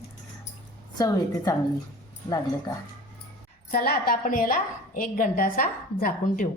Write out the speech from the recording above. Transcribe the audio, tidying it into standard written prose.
चव येते चांगली लागलं का. चला आता आपण याला 1 घंटा असा झाकून ठेवू.